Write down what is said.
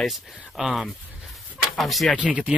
Obviously I can't get the